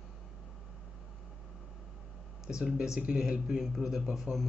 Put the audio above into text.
This will basically help you improve the performance.